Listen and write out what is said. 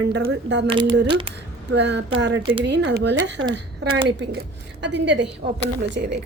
ഇതാ നല്ലൊരു parrot green, അതുപോലെ റാണി പിങ്ക്. അതിന്റെ ഓപ്പൺ നമ്മൾ ചെയ്തേക്കാം.